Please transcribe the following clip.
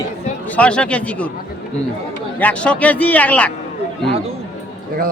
600 KG গরু, 100 KG 1 lakh.